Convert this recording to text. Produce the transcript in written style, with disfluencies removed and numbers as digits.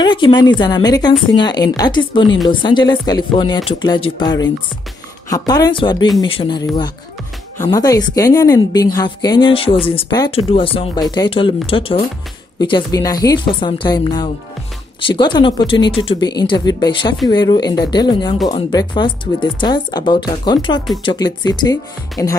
Kimani is an American singer and artist born in Los Angeles, California to clergy parents. Her parents were doing missionary work. Her mother is Kenyan, and being half Kenyan, she was inspired to do a song by title Mtoto, which has been a hit for some time now. She got an opportunity to be interviewed by Shaffie Weru and Adelle Onyango on Breakfast with the Stars about her contract with Chocolate City and her